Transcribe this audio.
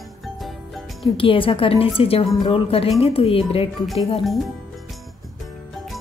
क्योंकि ऐसा करने से जब हम रोल करेंगे तो ये ब्रेड टूटेगा नहीं।